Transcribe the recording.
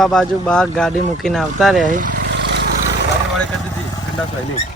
આ બાજુ બહાર ગાડી મૂકીને આવતા રહ્યા. ગાડી વાળી કરી દીધી ઠંડા સોયલી.